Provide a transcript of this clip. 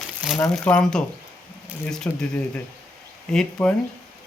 মানে আমি ক্লান্ত রেজিস্টার দিতে দিতে। 8.